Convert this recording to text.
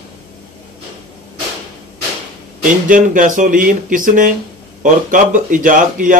Engine gasoline किसने और कब इजाद किया?